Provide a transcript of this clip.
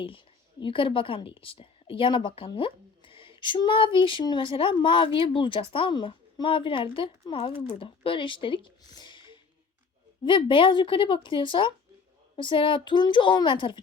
Yukarı bakan değil işte. Yana bakanı. Şu maviyi şimdi mesela maviyi bulacağız, tamam mı? Mavi nerede? Mavi burada. Böyle işledik. Ve beyaz yukarı bakıyorsa mesela turuncu olmayan tarafı.